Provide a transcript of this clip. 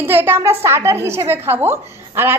কিন্তু এটা আমরা স্টার্টার হিসেবে খাবো। আর।